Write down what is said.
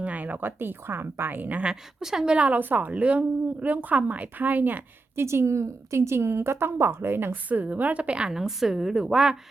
ไงเราก็ตีความไปนะคะเพราะฉะนั้นเวลาเราสอนเรื่องความหมายไพ่เนี่ยจริงๆจริง ๆ ก็ต้องบอกเลยหนังสือไม่ว่าจะไปอ่านหนังสือหรือว่า